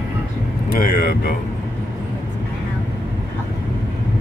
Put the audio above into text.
Yeah, about.